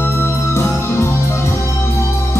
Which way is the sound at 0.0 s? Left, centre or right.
Left.